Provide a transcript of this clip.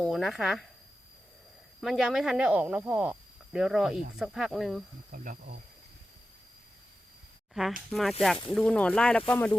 นะคะ มันยังไม่ทันได้ออกนะพ่อ เดี๋ยวรออีกสักพักหนึ่ง กำลังออก ค่ะ มาจากดูหนอนไล่แล้วก็มาดู